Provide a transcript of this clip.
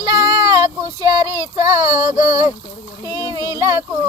कुशारीचा ग टीव्हीला.